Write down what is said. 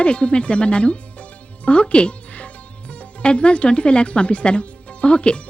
Equipment తెమ్మన్నాను. Okay, advance 25 lakhs పంపిస్తాను. Okay.